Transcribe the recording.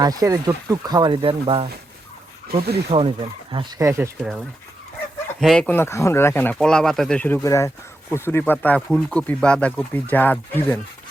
হাঁসের যতটুক খাবারই দেন বা যতটুকু খাওয়ানি দেন, হাঁস খেয়ে শেষ করে ফেলে। হ্যাঁ, কোনো খাওয়ান রাখে না। কলা পাতাতে শুরু করে কচুরি পাতা, ফুলকপি, বাঁধাকপি যা দিবেন।